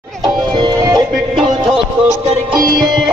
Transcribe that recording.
बिट्टू धोखो कर।